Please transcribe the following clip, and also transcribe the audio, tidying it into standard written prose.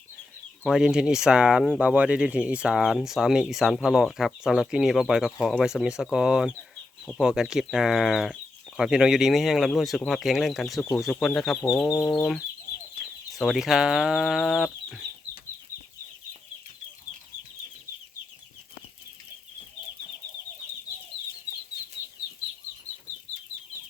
ฮอยดินถิ่นอีสาน บ่าวบอยดินถิ่นอีสาน สาวเมฆอีสานพาเลาะครับ สำหรับคลิปนี้บ่าวบอยก็ขอเอาไว้ส่ำนี้ซะก่อน พบกันคลิปหน้า ขอให้พี่น้องอยู่ดีมีแฮง ร่ำรวยสุขภาพแข็งแรงกันสู่ผู้สู่คนนะครับผม สวัสดีครับ